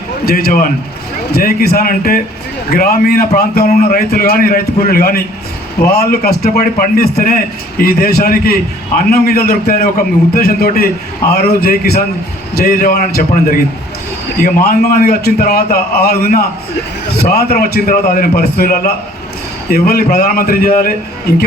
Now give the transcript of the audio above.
జై జవాన్ జై కిసాన్ అంటే గ్రామీణ ప్రాంతంలో ఉన్న రైతులు కానీ రైతు కూలీలు కానీ వాళ్ళు కష్టపడి పండిస్తేనే ఈ దేశానికి అన్నం గింజలు దొరుకుతాయనే ఒక ఉద్దేశంతో ఆ రోజు జై కిసాన్ జై జవాన్ అని చెప్పడం జరిగింది. ఇక మహాత్మా గాంధీ వచ్చిన తర్వాత, ఆ ఉన్న స్వాతంత్రం వచ్చిన తర్వాత అదే పరిస్థితులలో ఎవరిని ప్రధానమంత్రి చేయాలి, ఇంకె.